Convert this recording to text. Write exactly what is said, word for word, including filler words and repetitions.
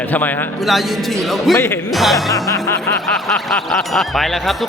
ทำไมฮะ เวลายืนฉี่แล้ว ไม่เห็น ไปแล้วครับทุก